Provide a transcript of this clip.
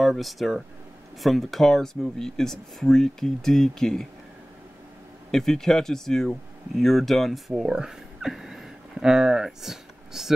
Harvester from the Cars movie is freaky deaky. If he catches you, you're done for. Alright. So.